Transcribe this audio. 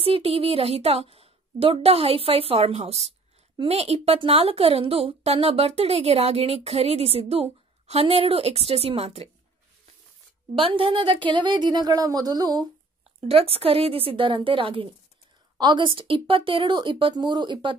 CCTV ರಹಿತ ದೊಡ್ಡ hi fi farm house. May 24ರಂದು ತನ್ನ ಬರ್ತ್ಡೇಗೆ ರಾಗಿಣಿ ಖರೀದಿಸಿದ್ದು 12 ಎಕ್ಸ್ಟಸಿ ಮಾತ್ರೆ. ಬಂಧನದ ಕೆಲವೇ ದಿನಗಳ ಮೊದಲು ಡ್ರಗ್ಸ್ ಖರೀದಿಸಿದ್ದರಂತೆ ರಾಗಿಣಿ. ಆಗಸ್ಟ್ 22, 23, 24.